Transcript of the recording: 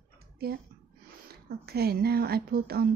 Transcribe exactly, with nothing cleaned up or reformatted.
Yeah. Okay, now I put on.